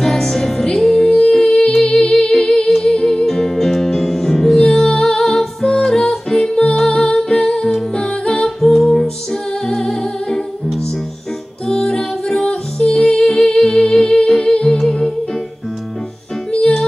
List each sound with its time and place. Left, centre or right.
0.0 s music: centre
1.0 s singing: left
1.3 s humming: centre
2.8 s music: centre
6.5 s music: centre
6.8 s music: centre
11.6 s music: centre
13.5 s humming: centre